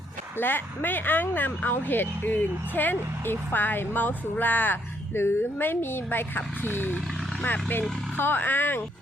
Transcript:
และไม่อ้างนำเอาเหตุอื่น เช่น อีกฝ่ายเมาสุรา หรือไม่มีใบขับขี่ มาเป็นข้ออ้าง